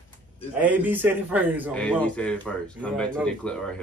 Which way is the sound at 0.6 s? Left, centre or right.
Centre.